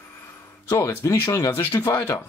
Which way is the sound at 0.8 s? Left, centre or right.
Left.